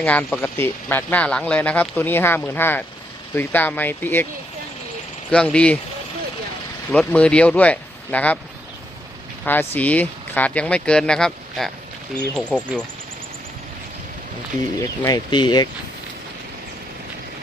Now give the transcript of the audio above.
งานปกติแม็กหน้าหลังเลยนะครับ ตัวนี้55,000 Toyota Mighty X เครื่องดี รถมือเดียวด้วยนะครับ ภาษีขาดยังไม่เกินนะครับอ่ะปี66อยู่ T X ไม่ T X.